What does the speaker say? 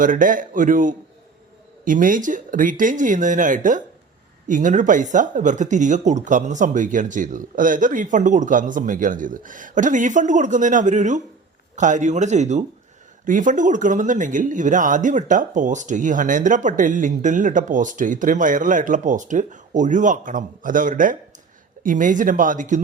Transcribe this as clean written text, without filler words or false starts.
അവരുടെ ഒരു image retain ചെയ്യുന്നതിനായിട്ട് ഇങ്ങനൊരു പൈസ ഇവർക്ക് തിരികെ കൊടുക്കാമെന്ന് സംഭവിക്കുകയാണ് ചെയ്തത്. അതായത് റീഫണ്ട് കൊടുക്കാമെന്ന് സംഭവിക്കുകയാണ് ചെയ്തത്. പക്ഷേ റീഫണ്ട് കൊടുക്കുന്നതിന് അവരൊരു കാര്യം കൂടെ ചെയ്തു. റീഫണ്ട് കൊടുക്കണമെന്നുണ്ടെങ്കിൽ ഇവർ ആദ്യം ഇട്ട പോസ്റ്റ്, ഈ ഹനേന്ദ്ര പട്ടേൽ ലിങ്ക്ഡിനിലിട്ട പോസ്റ്റ്, ഇത്രയും വൈറലായിട്ടുള്ള പോസ്റ്റ് ഒഴിവാക്കണം, അതവരുടെ ഇമേജിനെ ബാധിക്കുന്നു.